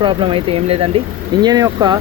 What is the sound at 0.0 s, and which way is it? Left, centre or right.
Speech, right.